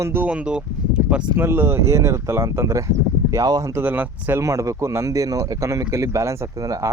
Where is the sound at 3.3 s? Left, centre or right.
Right.